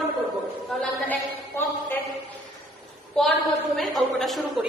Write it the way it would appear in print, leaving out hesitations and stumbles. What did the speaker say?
করব। তাহলে আমরা এক পর মাধ্যমে অঙ্কটা শুরু করি।